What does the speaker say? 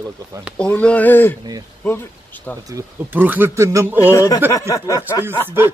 Kafani. Ona je! Nije. Šta? Proklete nam ovde, ti plaćaju sve.